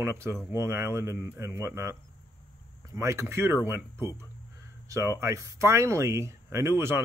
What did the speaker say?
Up to Long Island and whatnot, my computer went poop. So I knew it was on.